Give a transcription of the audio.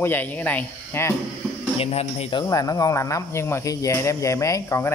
Có dày như cái này ha. Nhìn hình thì tưởng là nó ngon lành lắm, nhưng mà khi về đem về mấy còn cái.